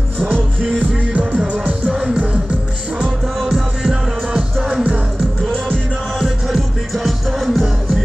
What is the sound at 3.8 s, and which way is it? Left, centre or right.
Music, centre.